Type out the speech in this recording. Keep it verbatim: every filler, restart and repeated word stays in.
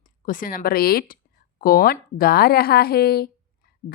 Question number eight, कौन गा रहा है?